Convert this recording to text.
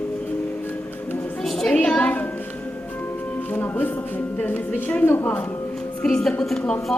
Ось А що риба. далі? Вона висохне, буде незвичайно гарно. Скрізь, де потекла фарба.